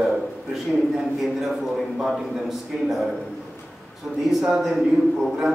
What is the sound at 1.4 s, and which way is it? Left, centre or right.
A man's voice, centre.